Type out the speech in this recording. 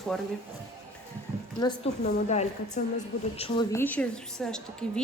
Формі. Наступна моделька — це у нас будуть чоловічі, все ж таки.